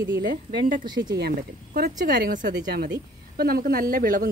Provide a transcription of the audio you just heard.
രീതിയിൽ വെണ്ട കൃഷി ചെയ്യാൻ പറ്റും. കുറച്ച് കാര്യങ്ങൾ ശ്രദ്ധിച്ചാൽ മതി. അപ്പോൾ നമുക്ക് നല്ല വിളവും.